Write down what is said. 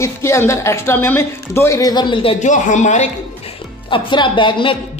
इसके अंदर एक्स्ट्रा में हमें 2 इरेजर मिलते हैं जो हमारे अप्सरा बैग में।